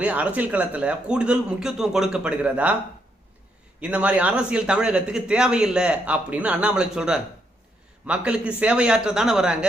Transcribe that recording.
அரசியல் களத்தில் கூடுதல் முக்கியத்துவம் கொடுக்கப்படுகிறதா? இந்த மாதிரி அரசியல் தமிழகத்துக்கு தேவையில்லை அப்படின்னு அண்ணாமலை சொல்றார். மக்களுக்கு சேவையாற்ற தானே வராங்க.